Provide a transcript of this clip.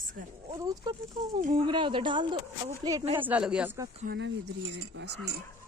और उसको देखो, वो घूम रहा है उधर, डाल दो। अब वो प्लेट में कैसे डालोगे आप? उसका खाना भी इधर ही है मेरे पास में।